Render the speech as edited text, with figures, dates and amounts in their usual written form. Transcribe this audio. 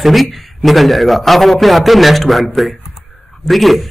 से भी निकल जाएगा। अब हम अपने आते हैं नेक्स्ट पॉइंट पे। देखिए।